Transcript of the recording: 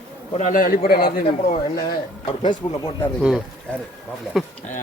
போட அள்ளி போட எல்லாத்தையும். என்ன அவர் ஃபேஸ்புக்கில் போட்டாரு. யாரு மாப்பிள்ள?